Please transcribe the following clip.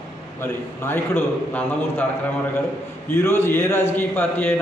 మరి నాయకుడు నందమూరి తారక రామారావు గారు. ఈరోజు ఏ రాజకీయ పార్టీ అయినా.